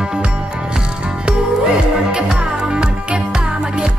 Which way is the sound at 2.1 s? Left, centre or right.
Right.